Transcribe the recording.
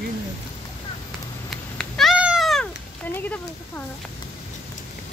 Ini kita perlu ke sana.